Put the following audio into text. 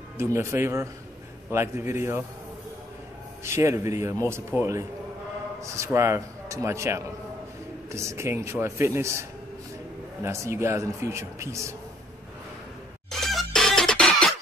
Do me a favor, like the video, share the video, and most importantly, subscribe to my channel. This is King Troy Fitness, and I'll see you guys in the future. Peace.